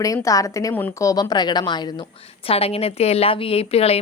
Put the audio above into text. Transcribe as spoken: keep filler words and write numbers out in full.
ഇവിടെയും താരത്തിന്റെ മുൻകോപം പ്രകടമായിരുന്നു. ചടങ്ങിനെത്തിയ എല്ലാ വി ഐ പികളെയും.